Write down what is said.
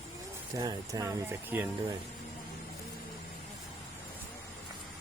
ใช่ใช่มีตะเคียนด้วย